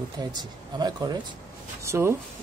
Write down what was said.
30. Am I correct? So